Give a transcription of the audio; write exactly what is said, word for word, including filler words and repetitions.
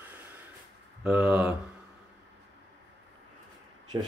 Uh,